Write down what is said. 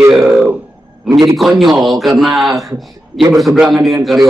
Menjadi konyol karena dia berseberangan dengan karya.